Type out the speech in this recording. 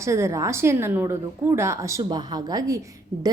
ಕಸದ ರಾಶಿಯನ್ನು ನೋಡೋದು ಕೂಡ ಅಶುಭ. ಹಾಗಾಗಿ.